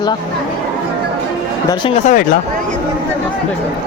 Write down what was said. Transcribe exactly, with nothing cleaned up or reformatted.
दर्शन कसा भेटला?